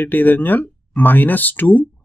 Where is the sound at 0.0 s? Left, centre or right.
Left.